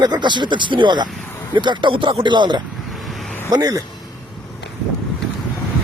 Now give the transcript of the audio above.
Custody ತೆಗಿಸ್ತೀನಿ ಇವಾಗ, ನೀವು ಕರೆಕ್ಟಾಗಿ ಉತ್ತರ ಕೊಟ್ಟಿಲ್ಲ ಅಂದ್ರೆ. ಬನ್ನಿ ಇಲ್ಲಿ.